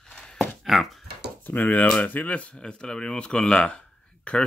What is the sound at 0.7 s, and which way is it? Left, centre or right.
Dog, centre.